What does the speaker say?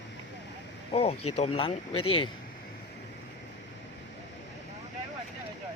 โอ้ขี้ตมหลังเวที